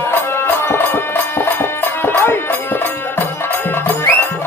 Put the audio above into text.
(no speech)